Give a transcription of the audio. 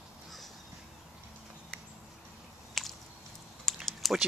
What